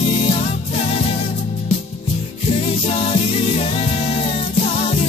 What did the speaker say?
앞에 그 자리에.